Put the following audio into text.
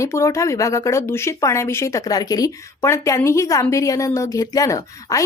पुरवठा विभागाकडे दूषित पाण्याविषयी तक्रार केली, पण त्यांनीही गांभीर्यानं न घेतल्यानं.